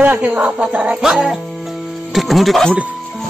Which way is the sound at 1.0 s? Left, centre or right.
Centre.